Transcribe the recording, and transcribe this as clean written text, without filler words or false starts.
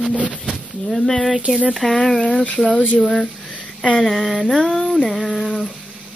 Your American Apparel clothes you are, and I know now.